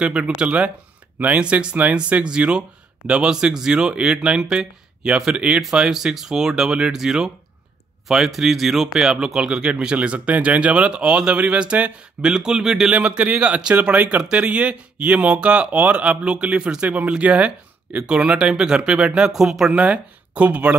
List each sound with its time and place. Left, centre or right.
0.0 s speech: centre
12.9 s speech: centre
19.8 s speech: centre